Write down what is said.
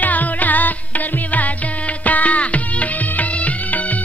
راوړه زر مې واده کا.